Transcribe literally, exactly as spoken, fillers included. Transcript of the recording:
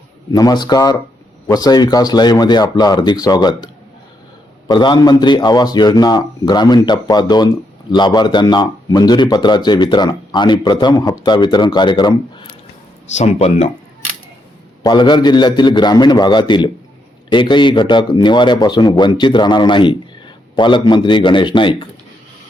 नमस्कार, वसई विकास लाईव्हमध्ये आपलं हार्दिक स्वागत. प्रधानमंत्री आवास योजना ग्रामीण टप्पा दोन लाभार्थ्यांना मंजुरी पत्राचे वितरण आणि प्रथम हप्ता वितरण कार्यक्रम संपन्न. पालघर जिल्ह्यातील ग्रामीण भागातील एकही घटक निवाऱ्यापासून वंचित राहणार नाही, पालकमंत्री गणेश नाईक.